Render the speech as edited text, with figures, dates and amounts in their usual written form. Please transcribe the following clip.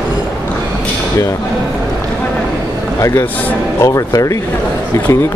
Yeah. I guess over 30? Yakiniku?